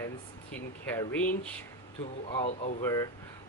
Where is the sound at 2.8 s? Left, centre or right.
Centre.